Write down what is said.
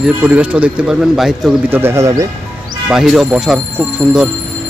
পরিবেশটাও দেখতে পারবেন, বাহির থেকে ভিতর দেখা যাবে। বাহিরেও বসার খুব সুন্দর।